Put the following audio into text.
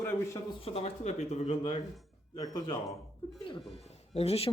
Jakbyś chciał to sprzedawać, to lepiej to wygląda jak to działa. Wypierdol to. Grzesiu.